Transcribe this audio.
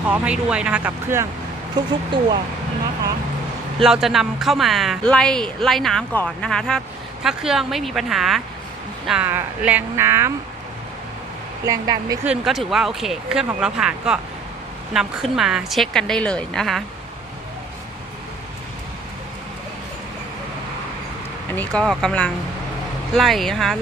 พร้อมให้ด้วยนะคะ กับเครื่องทุกๆตัวนะคะ เราจะนำเข้ามาไล่น้ำก่อนนะคะ ถ้าเครื่องไม่มีปัญหา แรงน้ำ แรงดันไม่ขึ้นก็ถือว่าโอเค เครื่องของเราผ่านก็ นำขึ้นมาเช็คกันได้เลยนะคะ อันนี้ก็กำลัง ไล่นะคะ